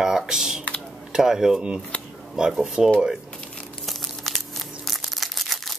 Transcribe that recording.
Cox, Ty Hilton, Michael Floyd.